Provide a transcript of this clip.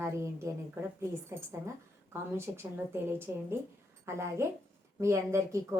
ఏంటి అనేది కూడా ప్లీజ్ ఖచ్చితంగా కామెంట్ సెక్షన్లో తెలియచేయండి. అలాగే మీ అందరికీ.